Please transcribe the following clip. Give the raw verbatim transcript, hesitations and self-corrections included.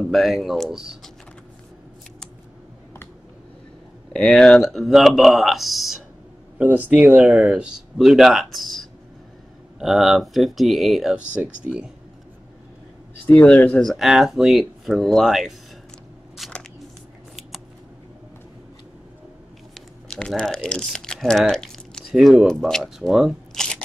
Bengals. And the boss for the Steelers, blue dots, uh, fifty-eight of sixty. Steelers is athlete for life. And that is pack two of box one.